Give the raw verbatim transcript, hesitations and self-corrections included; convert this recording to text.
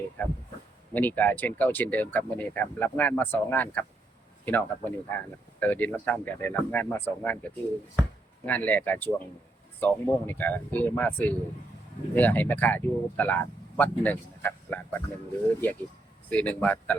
ครับ มื้อนี้ก็เช่นเก่าเช่นเดิมครับมื้อนี้ครับรับงานมาสองงานครับ พี่น้องครับมื้อนี้ทางเตอดินลำท่านก็ได้รับงานมาสองงานก็คือ งานแรกก็ช่วงสองโมงนี่ก็คือมาซื้อเนื้อให้แม่ค้าอยู่ตลาดวัดหนึ่งนะครับตลาดวัดหนึ่งหรือเรียกอีกชื่อหนึ่งว่าตลาด